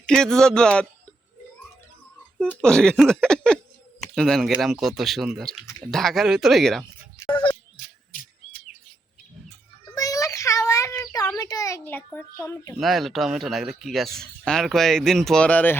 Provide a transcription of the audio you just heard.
কি তো দেন গ্রাম কত সুন্দর, ঢাকার ভিতরে গ্রাম। এগুলো খাওয়ার টমেটো, এগুলা টমেটো। না, এগুলো টমেটো না, এগুলো কি গাছ? আর কয়েকদিন পর আরে।